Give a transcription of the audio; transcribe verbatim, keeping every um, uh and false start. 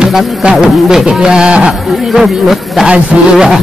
Kam kaum bea, unggum lot da siwa.